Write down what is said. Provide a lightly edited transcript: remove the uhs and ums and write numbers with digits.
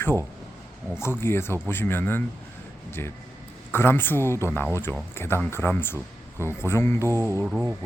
표 거기에서 보시면은 이제 그람수도 나오죠. 개당 그람수. 그 정도로.